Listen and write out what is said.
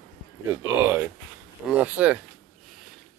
Good boy. And that's it.